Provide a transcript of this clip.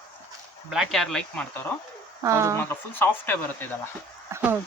Black ಯಾರು like ಮಾಡ್ತಾರೋ ಅವ್ರಿಗೆ ಮಾತ್ರ ಫುಲ್ ಸಾಫ್ಟೇ ಬರುತ್ತೆ ಇದೆಲ್ಲ.